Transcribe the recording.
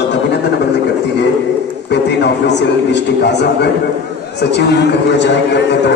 अभिनंदन बंद करती है। बेहतरीन ऑफिशियल डिस्ट्रिक्ट आजमगढ़ सचिव यूं कह लिया जाए कि अपने।